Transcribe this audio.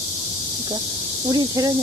그러니까 우리 제라늄.